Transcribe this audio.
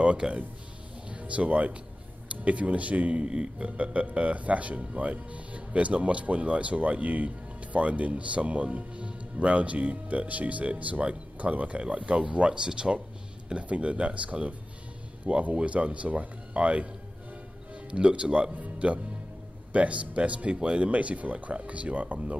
Okay, so like if you want to shoot a fashion, like there's not much point in like sort of like you finding someone round you that shoots it. So like kind of okay, like go right to the top. And I think that that's kind of what I've always done. So like I looked at like the best, best people, and it makes you feel like crap because you're like, I'm